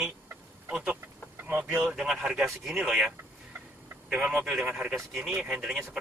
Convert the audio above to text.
Untuk mobil dengan harga segini loh ya. Dengan mobil dengan harga segini, handlingnya seperti